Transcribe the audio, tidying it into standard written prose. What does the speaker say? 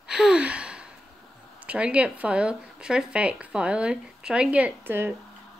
Try and get fire. Try fake fire. Try and get the.